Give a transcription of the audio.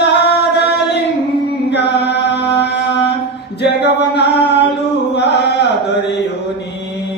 ಲಿಂಗ ಜಗವನಾಳುವ ದೊರೆಯು ನೀ.